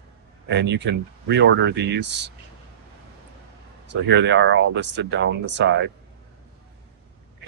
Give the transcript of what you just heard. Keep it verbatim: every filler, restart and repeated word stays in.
And you can reorder these. So here they are all listed down the side.